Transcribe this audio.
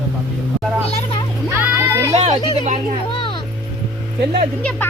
செல்ல வச்சுட்டு பாருங்க. செல்ல வச்சுட்டு.